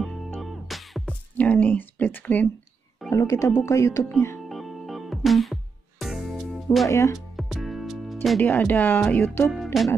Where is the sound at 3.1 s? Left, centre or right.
Left.